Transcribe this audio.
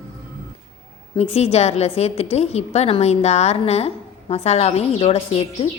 Mixie ஜாரில் சேர்த்துட்டு இப்போ நம்ம இந்த ஆறுன மசாலாவையும் இதோடு சேர்த்து.